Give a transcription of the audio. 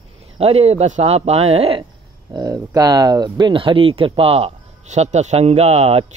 अरे बस आप आए का बिन हरि कृपा सतसंगा।